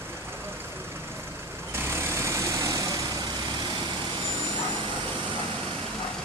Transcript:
(no speech)